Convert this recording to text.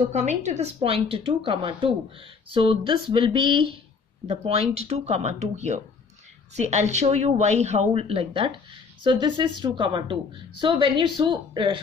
So coming to this point 2 comma 2, so this will be the point 2 comma 2 here. See, I'll show you why, how like that. So this is 2 comma 2. So when you